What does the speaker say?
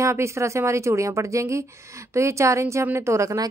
यहाँ पे इस तरह से हमारी चूड़ियाँ पड़ जाएंगी। तो ये 4 इंच हमने तो रखना है।